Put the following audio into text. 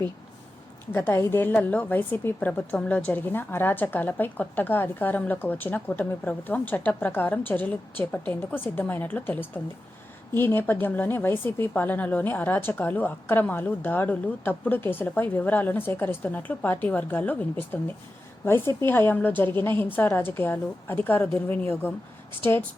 గత 5 ఏళ్లలో వైసీపీ ప్రభుత్వంలో జరిగిన అరాచకాలపై కొత్తగా అధికారంలోకి వచ్చిన కూటమి ప్రభుత్వం చట్టప్రకారం చర్యలు చేపట్టేందుకు సిద్ధమైనట్లు తెలుస్తోంది. ఈ నేపథ్యంలోనే వైసీపీ పాలనలోని అరాచకాలు, అక్రమాలు, దాడులు, తప్పుడు కేసులపై వివరాలను సేకరిస్తున్నట్లు పార్టీ వర్గాల్లో వినిపిస్తోంది. వైసీపీ హయాంలో జరిగిన హింసా రాజకీయాలు, అధికార దుర్వినియోగం, స్టేట్.